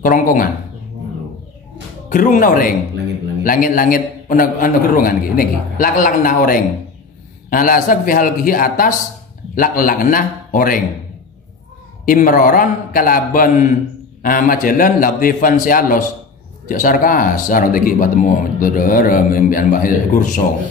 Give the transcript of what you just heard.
Kerongkongan. Gerungna orèng. Langit-langit. Langit-langit, anu, gerungan ghi, nèka. Lak-lakna orèng. Ala saqfi halqihi, atas lak-lakna orèng. Imraran, kalabân majhâlân, latifan sè alos. Jhâ' sar-kasar, dhâggi' patemmo, saudara, mimpian bah gursong.